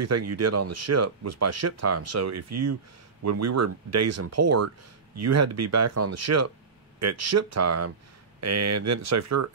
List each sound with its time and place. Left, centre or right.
0.0 s speech: right